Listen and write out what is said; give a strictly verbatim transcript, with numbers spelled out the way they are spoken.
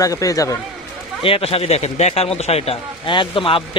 আগে পেয়ে যাবেন। এই একটা শাড়ি দেখেন, দেখার মতো শাড়িটা একদম আপডেট।